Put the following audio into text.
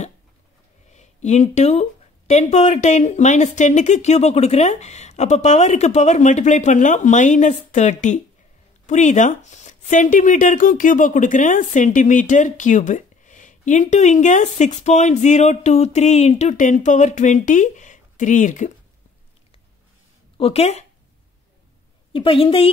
Into 10 power 10 minus 10க்கு கியூபை கொடுக்குறேன். அப்போ பவருக்கு power multiply பண்ணலாம், மைனஸ் 30. புரியுதா? சென்டிமீட்டருக்கும் கியூபை கொடுக்குறேன், centimetre cube into இங்கே 6.023 into 10 power 23 இருக்குது. ஓகே, இப்போ இந்த